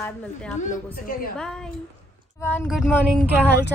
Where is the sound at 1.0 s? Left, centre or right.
Left.